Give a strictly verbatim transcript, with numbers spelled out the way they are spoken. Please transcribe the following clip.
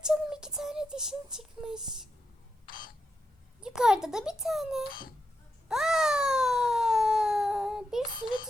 Canım, iki tane dişin çıkmış. Yukarıda da bir tane. Aa, bir sürü.